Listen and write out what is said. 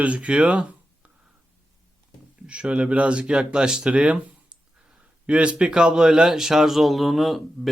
Gözüküyor. Şöyle birazcık yaklaştırayım. USB kabloyla şarj olduğunu.